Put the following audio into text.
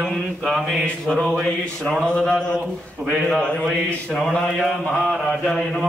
कामेश्वरो वै श्रवणो ददातु कुबेराय वै श्रवणाय महाराजाय नमः.